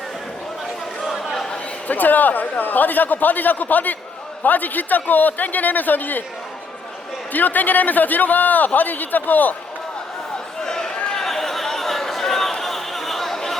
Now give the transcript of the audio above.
석철아, 바디 잡고, 바디 잡고, 바지 깃 잡고 땡겨내면서 니 뒤로 땡겨내면서 뒤로 가. 바디 깃 잡고.